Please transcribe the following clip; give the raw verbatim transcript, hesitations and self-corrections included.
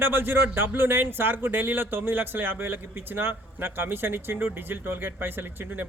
Double zero W nine సార్కు ఢిల్లీలో తొమ్మిది లక్షల యాభై వేలకి ఇప్పించిన. నాకు కమిషన్ ఇచ్చిండు, డీజిల్ టోల్గేట్ పైసలు ఇచ్చిండు. నేను.